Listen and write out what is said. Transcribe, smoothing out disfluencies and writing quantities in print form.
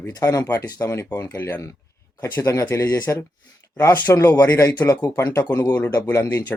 విధానం పాటిస్తామని పవన్ కళ్యాణ్ ఖచ్చితంగా తెలియజేశారు. రాష్ట్రంలో వరి రైతులకు పంట కొనుగోలు డబ్బులు అందించడం.